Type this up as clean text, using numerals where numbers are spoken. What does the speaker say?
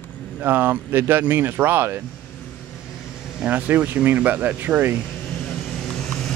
It doesn't mean it's rotted. And I see what you mean about that tree.